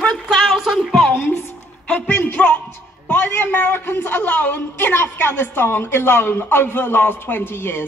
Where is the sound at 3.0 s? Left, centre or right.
Left.